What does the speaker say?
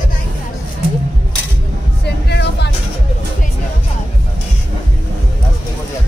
Centre of art.